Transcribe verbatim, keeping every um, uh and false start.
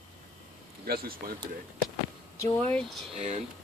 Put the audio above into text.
Guess who swam today? George. And?